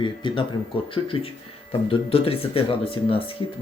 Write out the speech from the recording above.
Піднапрямку чуть-чуть там до 30 градусів на схід.